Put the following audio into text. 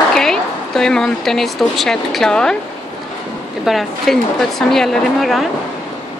Okej, då är montern i stort sett klar. Det är bara finputs som gäller imorgon.